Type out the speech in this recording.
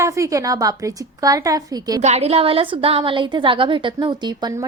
Traffic आहे ना, बापरे, चिक्कार ट्रॅफिक आहे. गाडी लावायला सुद्धा आम्हाला इथे जागा भेटत नव्हती, पण.